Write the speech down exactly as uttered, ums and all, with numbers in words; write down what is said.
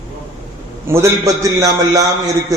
முதல் பத்தில் நாம் எல்லாம் இருக்கிறோம்.